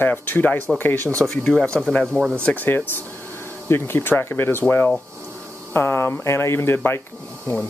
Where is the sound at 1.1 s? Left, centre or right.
Centre.